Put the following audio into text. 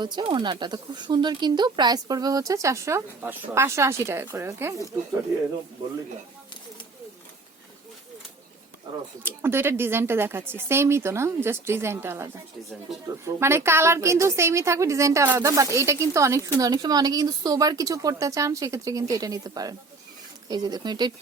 হচ্ছে ওড়নাটা। তো খুব সুন্দর কিন্তু, প্রাইস পড়বে হচ্ছে 400 580 টাকা করে। ওকে, তো এটা ডিজাইনটা দেখাচ্ছি, সেমই তো না, জাস্ট ডিজাইনটা আলাদা, মানে কালার কিন্তু সেমই থাকবে, ডিজাইনটা আলাদা। বাট এটা কিন্তু অনেক সুন্দর। অনেক সময় অনেকে কিন্তু সোবার কিছু পড়তে চান, সেক্ষেত্রে কিন্তু এটা নিতে পারেন। এই যে দেখুন, এটা।